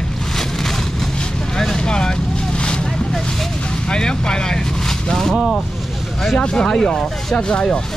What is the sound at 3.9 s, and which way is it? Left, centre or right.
Vehicle, centre.